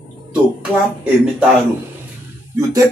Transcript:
To clamp a meter rope, you take.